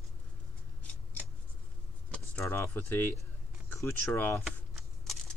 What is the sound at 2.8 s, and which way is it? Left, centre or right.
Speech, left.